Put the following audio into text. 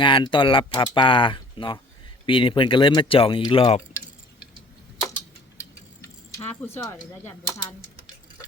งานต้อนรับผ้าป่าเนาะ ปีนี้เพิ่นก็เลยมาจองอีกรอบ หาผู้ซ่อยแล้วย่านบ่ทัน